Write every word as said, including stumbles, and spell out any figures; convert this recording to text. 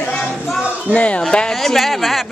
Now, back to you.